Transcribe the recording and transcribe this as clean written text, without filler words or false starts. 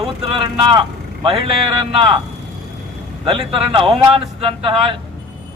ಶೂದ್ರರನ್ನ, ಮಹಿಳೆಯರನ್ನ, ದಲಿತರನ್ನ ಅವಮಾನಿಸಿದಂತಹ.